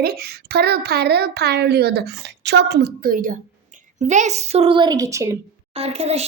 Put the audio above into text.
Parıl parıl parlıyordu. Çok mutluydu. Ve soruları geçelim. Arkadaşlar.